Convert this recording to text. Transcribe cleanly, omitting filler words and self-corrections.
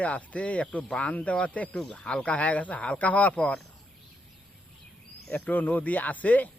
আস্তে একটু বান দেওয়াতে একটু হালকা হয়ে গেছে। হালকা হওয়ার পর একটু নদী আছে।